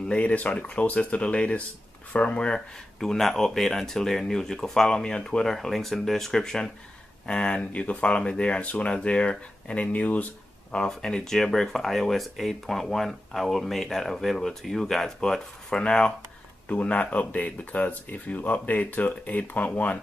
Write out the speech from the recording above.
Latest or the closest to the latest firmware. Do not update until their news. You can follow me on Twitter, links in the description, and you can follow me there. And as soon as there any news of any jailbreak for iOS 8.1, I will make that available to you guys. But for now, do not update, because if you update to 8.1,